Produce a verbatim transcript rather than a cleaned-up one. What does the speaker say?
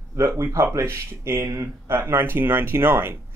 that we published in uh, nineteen ninety-nine.